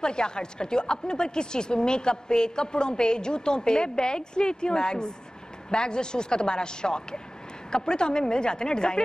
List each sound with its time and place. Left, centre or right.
0.0 s a woman's voice: left